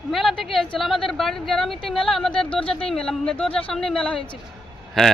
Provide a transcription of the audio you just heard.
মেলা থেকে এসেছিল, আমাদের বাড়ির গ্রামেতে মেলা, আমাদের দরজাতেই মেলা, দরজার সামনে মেলা হয়েছিল। হ্যাঁ।